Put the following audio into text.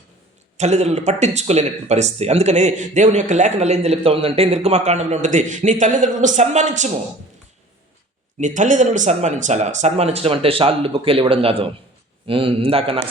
తల్లిదండ్రులు పట్టించుకోలేనటువంటి పరిస్థితి. అందుకని దేవుని యొక్క లేఖనాలు ఏం తెలుపుతా ఉందంటే, నిర్గమకాండంలో ఉంటుంది, నీ తల్లిదండ్రులను సన్మానించము. నీ తల్లిదండ్రులు సన్మానించాలా? సన్మానించడం అంటే షాలు బొకేలు ఇవ్వడం కాదు. ఇందాక నాకు